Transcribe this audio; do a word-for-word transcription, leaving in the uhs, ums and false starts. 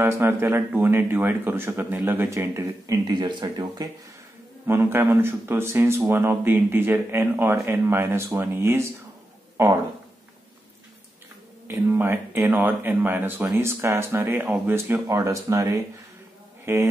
असणार त्याला टू ने डिवाइड करू शकत नाही लगतच्या इंटिजरसाठी. ओके, म्हणून काय म्हणू शकतो? Since one of the integer n or n minus one is odd, n my n or n minus one is काय असणार आहे? ऑब्विसली ऑड असणार आहे. हे.